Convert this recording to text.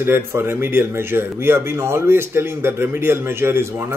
For remedial measure. We have been always telling that remedial measure is one